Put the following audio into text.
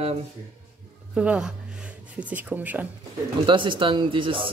Das fühlt sich komisch an. Und das ist dann dieses